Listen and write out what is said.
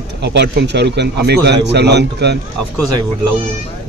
Apart from Shah Rukh Khan, Aamir Khan, Salman Khan. Of course, I would love.